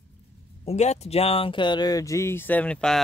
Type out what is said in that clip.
We got the John Cutter G75.